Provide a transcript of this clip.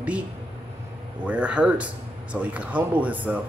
Deep where it hurts so he can humble himself.